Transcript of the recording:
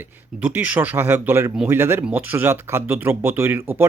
দুটি স্বসহায়ক দলের মহিলাদের মৎস্যজাত খাদ্যদ্রব্য তৈরির উপর।